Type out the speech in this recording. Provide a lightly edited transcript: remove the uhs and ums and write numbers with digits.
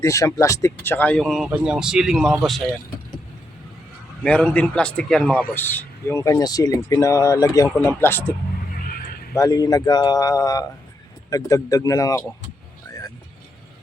Din siyang plastic, tsaka yung kanyang ceiling, mga boss, ayan. Meron din plastic yan, mga boss. Yung kanyang ceiling, pinalagyan ko ng plastic. Bali nagdagdag na lang ako. Ayan.